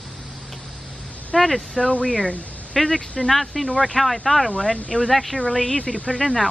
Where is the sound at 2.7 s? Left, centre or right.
Centre.